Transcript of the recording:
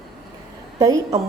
தை.